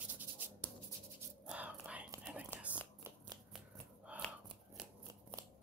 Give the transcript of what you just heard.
Fine, I think yes.